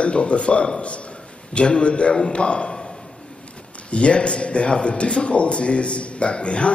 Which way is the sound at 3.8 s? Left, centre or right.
Left.